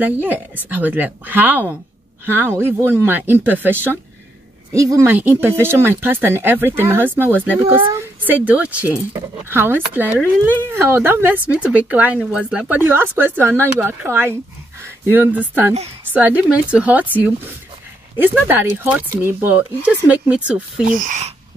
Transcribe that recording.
Like, yes. I was like, how? How? Even my imperfection, my past and everything. My husband was like, because say dolce. I was like, really? Oh, that makes me to be crying. It was like, but you ask question and now you are crying. You understand? So I didn't mean to hurt you. It's not that it hurt me, but it just make me to feel.